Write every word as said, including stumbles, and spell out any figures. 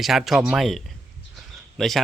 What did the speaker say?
ชาร์จชอบไหม ไดชาร์จ